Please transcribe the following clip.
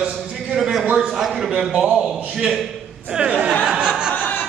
It could have been worse. I could have been bald. Shit.